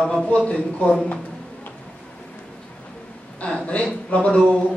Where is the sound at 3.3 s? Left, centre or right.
Left.